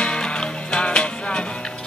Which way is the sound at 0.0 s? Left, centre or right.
Left.